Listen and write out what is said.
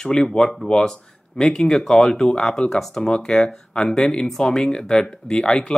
Actually worked was making a call to Apple customer care and then informing that the iCloud